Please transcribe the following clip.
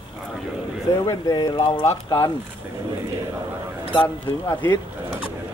Seven Day เรารักกัน จันทร์ถึงอาทิตย์